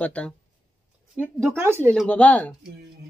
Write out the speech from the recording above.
पता। ये दुकान से ले लो बाबा।